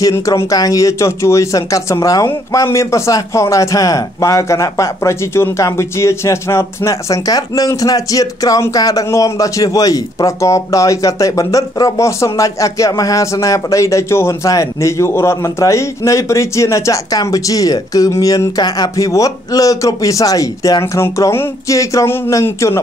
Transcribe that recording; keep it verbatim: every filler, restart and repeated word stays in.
ធានក្រុមការងារចុះជួយសង្កាត់សំរោងបានមានប្រសាសន៍ផងដែរថា បើគណៈបកប្រជាជនកម្ពុជាឈ្នះឆ្នោតថ្នាក់សង្កាត់និងថ្នាក់ជាតិក្រោមការដឹកនាំដ៏ឈ្លាសវៃប្រកបដោយគតិបណ្ឌិតរបស់សម្ដេចអគ្គមហាសេនាបតីតេជោហ៊ុនសែននាយករដ្ឋមន្ត្រីនៃប្រជាណាចក្រកម្ពុជា គឺមានការអភិវឌ្ឍលើគ្រប់វិស័យទាំងក្នុងក្រុងជាយក្រុងនិងជន